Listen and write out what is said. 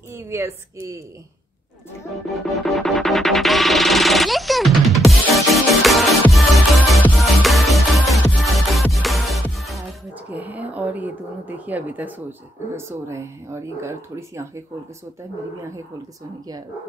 EVS की। 8 बज गए हैं और ये दोनों देखिए अभी तक सो रहे हैं। और ये गर्व थोड़ी सी आंखें खोल के सोता है, मेरी भी आंखें खोल के सोने की आदत।